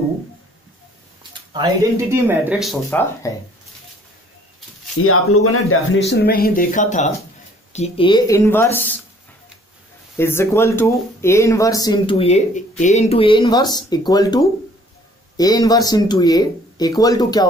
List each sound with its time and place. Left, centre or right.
1.3 s speech: centre
4.9 s speech: left; by 8.9 s centre
10.1 s speech: centre